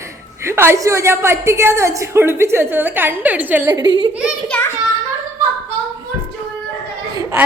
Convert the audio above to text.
അശോ, ഞാൻ പറ്റിക്കാന്ന് വെച്ച് ഒളിപ്പിച്ച് വെച്ചത് കണ്ടുപിടിച്ചല്ലേടി.